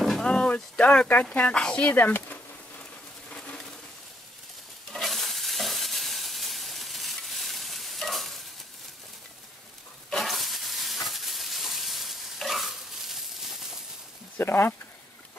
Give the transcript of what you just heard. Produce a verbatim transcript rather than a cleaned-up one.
Oh, it's dark. I can't see them. Is it off?